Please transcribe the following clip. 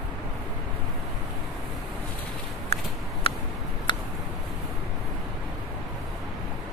(no speech)